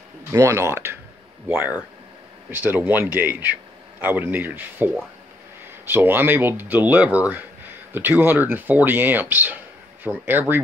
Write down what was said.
1-aught wire instead of 1 gauge. I would have needed 4. So I'm able to deliver the 240 amps from every